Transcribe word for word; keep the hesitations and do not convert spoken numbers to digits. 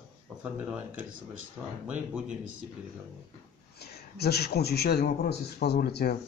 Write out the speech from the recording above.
По формированию коалиции большинства мы будем вести переговоры. Иса Шашкулович, еще один вопрос, если позволите.